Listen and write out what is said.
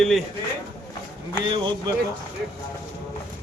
ಇಲ್ಲಿ ಹಿಂಗೆ ಹೋಗ್ಬೇಕು.